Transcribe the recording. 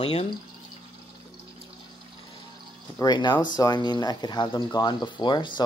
Right now, so I mean, I could have them gone before. So.